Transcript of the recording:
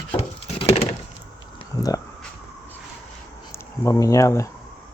Да. Бо міняли.